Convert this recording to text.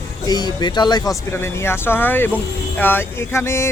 এই better life হসপিটালে নিয়ে আসা হয় এবং এখানে।